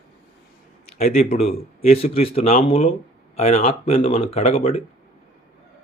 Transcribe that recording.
అయితే ఇప్పుడు యేసుక్రీస్తు నామములో ఆయన ఆత్మయందు మనం కడగబడి.